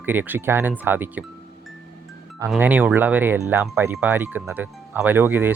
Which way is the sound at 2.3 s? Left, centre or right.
Centre.